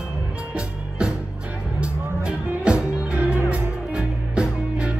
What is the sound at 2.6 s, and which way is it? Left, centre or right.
Music, centre.